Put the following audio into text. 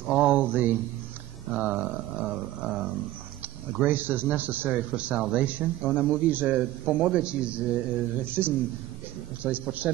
All the graces necessary for salvation. Ona mówi, że pomogę ci we wszystkim, co jest potrzebne.